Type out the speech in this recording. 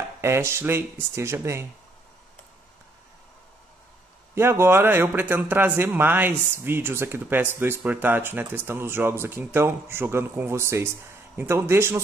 Ashley esteja bem. E agora eu pretendo trazer mais vídeos aqui do PS2 portátil, né? Testando os jogos aqui, então, jogando com vocês. Então deixe nos